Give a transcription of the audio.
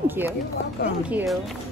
Thank you. You're welcome. Thank you.